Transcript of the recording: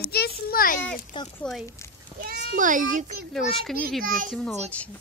Здесь смайлик такой. Смайлик. Левушка, не видно, темно очень.